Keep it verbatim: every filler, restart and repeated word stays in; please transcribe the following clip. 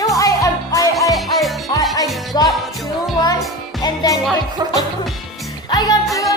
No, I I I I I I got through one, and then I, I got through.